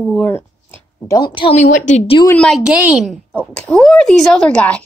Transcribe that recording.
Don't tell me what to do in my game. Okay, who are these other guys?